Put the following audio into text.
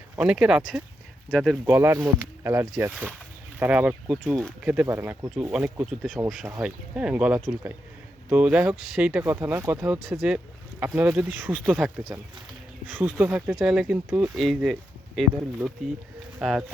অনেকের আছে যাদের গলার মধ্যে অ্যালার্জি আছে, তারা আবার কচু খেতে পারে না, কচু অনেক কচুতে সমস্যা হয়, হ্যাঁ, গলা চুলকায়। তো যাই হোক, সেইটা কথা না, কথা হচ্ছে যে আপনারা যদি সুস্থ থাকতে চান, সুস্থ থাকতে চাইলে কিন্তু এই যে এই ধরনের লতি।